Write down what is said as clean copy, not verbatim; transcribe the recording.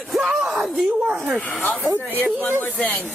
God, you are. Officer, here's one more thing.